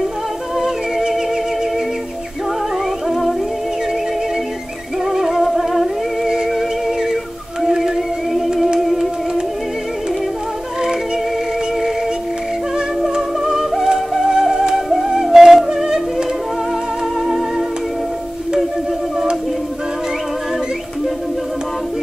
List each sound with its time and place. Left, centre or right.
0.6 s music: centre
3.1 s music: centre
5.0 s music: centre
5.4 s humming: centre
7.6 s whale vocalization: centre
8.7 s music: centre
13.4 s music: centre
15.2 s a sound: centre